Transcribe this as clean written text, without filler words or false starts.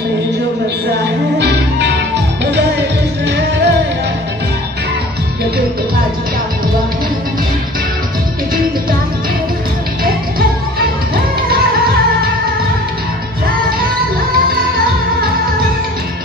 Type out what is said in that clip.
में जो मजा है, मजा है कुछ नया नया है। ये दिल को आज क्या हुआ है कि झूमता है।